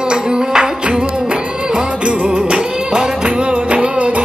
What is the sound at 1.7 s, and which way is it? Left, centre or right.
Music, right.